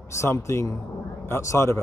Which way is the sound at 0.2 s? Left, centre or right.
Left.